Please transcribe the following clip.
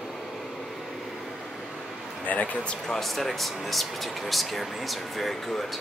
Mannequins and prosthetics in this particular scare maze are very good.